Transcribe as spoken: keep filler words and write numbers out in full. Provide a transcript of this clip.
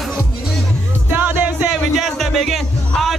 Tell them say we just the begin.